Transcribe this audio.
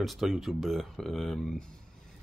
Czy to YouTube.